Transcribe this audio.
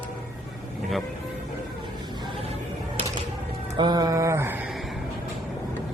นี่ครับ